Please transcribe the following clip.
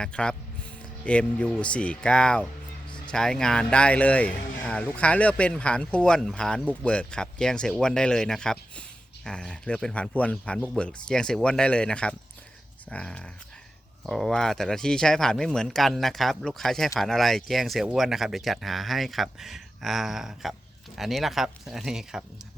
นะครับ MU49 ใช้งานได้เลยลูกค้าเลือกเป็นผานพวนผานบุกเบิกครับ แจ้งเสียอ้วนได้เลยนะครับ เลือกเป็นผานพวนผานบุกเบิกแจ้งเสียอ้วนได้เลยนะครับ เพราะว่าแต่ละที่ใช้ผานไม่เหมือนกันนะครับ ลูกค้าใช้ผานอะไรแจ้งเสียอ้วนนะครับเดี๋ยวจัดหาให้ครับ ครับ อันนี้นะครับอันนี้ครับ